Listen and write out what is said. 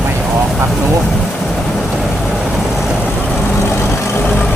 ไม่ออกครับดู